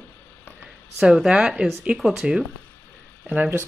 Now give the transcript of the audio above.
So that is equal to, and I'm just